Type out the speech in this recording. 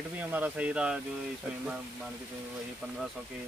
भी हमारा सही रहा जो इसमें मान के चलो वही 1500 के।